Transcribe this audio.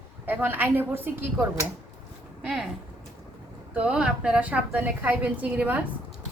এখন আইনে পড়ছি, কি করব? হ্যাঁ, তো আপনারা সাবধানে খাইবেন চিংড়ি মাছ।